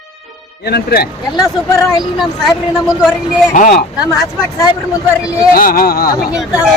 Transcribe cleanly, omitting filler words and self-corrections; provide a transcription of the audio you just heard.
ಏನಂತ್ರೆ? ಎಲ್ಲ ಸೂಪರ್ ಆಗಲಿ, ನಮ್ಮ ಸಾಹೇಬ್ರಿನ ಮುಂದುವರಿಲಿ. ನಮ್ಮ ಆಸ್ಮಾಕ್ ಸಾಹೇಬ್ರ ಮುಂದುವರಿಲಿ. ಹಾ, ಹಾ, ಹಾ. ನಮಗಿಂತ.